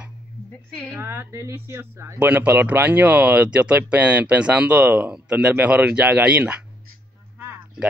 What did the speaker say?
Sí. Está deliciosa. Bueno, para el otro año yo estoy pensando tener mejor ya gallina. Ajá.